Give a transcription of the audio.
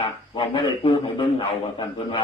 บอกบ่ได้ปู่ให้เบิ่งเอาว่าซั่นเพิ่นว่า